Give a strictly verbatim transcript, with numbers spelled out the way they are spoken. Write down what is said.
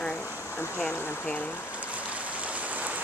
All right, I'm panning, I'm panning.